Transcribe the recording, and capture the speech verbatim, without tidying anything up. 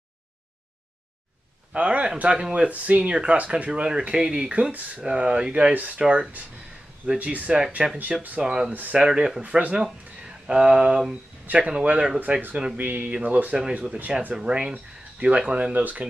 All right, I'm talking with senior cross-country runner Katie Kuntz. Uh, you guys start the G S A C Championships on Saturday up in Fresno. Um, checking the weather, it looks like it's gonna be in the low seventies with a chance of rain. Do you like running those conditions?